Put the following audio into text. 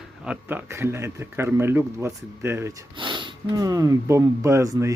А так, гляньте, Кармелюк 29. Бомбезний.